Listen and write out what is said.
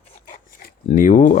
నీవు.